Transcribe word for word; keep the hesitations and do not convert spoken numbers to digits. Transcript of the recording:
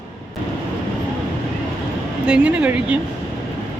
ഇതെങ്ങനെ കഴിക്കും?